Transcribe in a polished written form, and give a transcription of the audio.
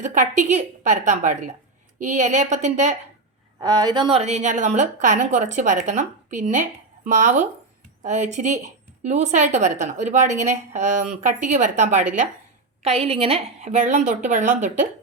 ഇത് കട്ടിക്ക് പരത്താൻ പാടില്ല. ഈ ഇലയപ്പത്തിന്റെ ഇതെന്ന് പറഞ്ഞു കഴിഞ്ഞാൽ നമ്മൾ കനം കുറച്ച് പരത്തണം. പിന്നെ മാവ് ഇച്ചിരി ലൂസായിട്ട് പരത്തണം. ഒരുപാടിങ്ങനെ കട്ടിക്ക് പരത്താൻ പാടില്ല. കയ്യിലിങ്ങനെ വെള്ളം തൊട്ട് വെള്ളം തൊട്ട്.